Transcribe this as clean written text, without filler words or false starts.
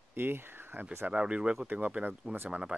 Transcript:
Y a empezar a abrir hueco. Tengo apenas una semana para